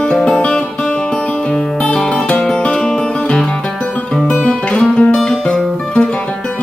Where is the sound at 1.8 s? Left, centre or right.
Left.